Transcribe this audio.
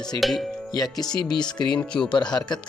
LCD या किसी भी स्क्रीन के ऊपर हरकत।